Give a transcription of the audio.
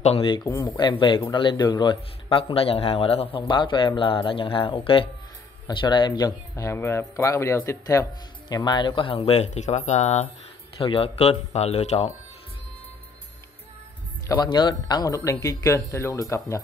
Tuần thì cũng một em về cũng đã lên đường rồi, bác cũng đã nhận hàng và đã thông báo cho em là đã nhận hàng, ok. Và sau đây em dừng, hẹn các bác ở video tiếp theo. Ngày mai nếu có hàng về thì các bác theo dõi kênh và lựa chọn. Các bác nhớ ấn vào nút đăng ký kênh để luôn được cập nhật.